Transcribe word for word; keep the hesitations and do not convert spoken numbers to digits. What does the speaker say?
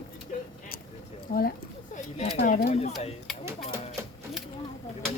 พอแล้ว ทีแรก เปล่าเด้อ ว่าจะใส่อาวุธมา